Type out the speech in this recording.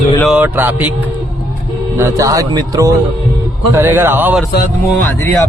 જોઈ લો ટ્રાફિક. ચાહક મિત્રો ખરેખર આવા વરસાદમાં હાજરી.